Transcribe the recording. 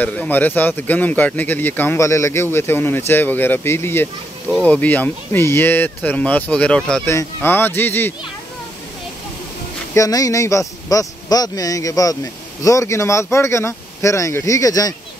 हमारे साथ गंदम काटने के लिए काम वाले लगे हुए थे, उन्होंने चाय वगैरह पी ली है। तो अभी हम ये थर्मास वगैरह उठाते हैं। हाँ जी जी, क्या नहीं नहीं, बस बस बाद में आएंगे, बाद में ज़ोहर की नमाज़ पढ़ के ना फिर आएंगे, ठीक है जाएं।